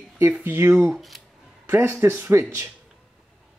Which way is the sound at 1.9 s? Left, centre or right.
Right.